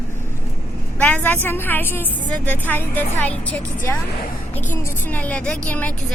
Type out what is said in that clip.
Ben zaten her şeyi size detaylı detaylı çekeceğim. İkinci tünele de girmek üzere.